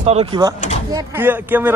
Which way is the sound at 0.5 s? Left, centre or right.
Centre.